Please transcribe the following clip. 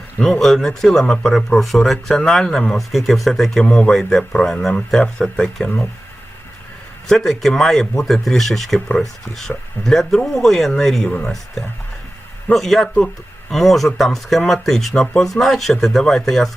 Ну, не цілими, перепрошую, раціональними, оскільки все-таки мова йде про НМТ, все-таки, ну, все-таки має бути трішечки простіше. Для другої нерівності, ну, я тут можу там схематично позначити. Давайте я.